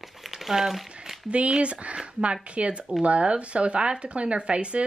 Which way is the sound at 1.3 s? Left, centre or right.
Right.